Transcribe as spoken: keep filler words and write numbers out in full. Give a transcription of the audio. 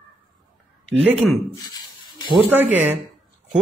लेकिन होता क्या है?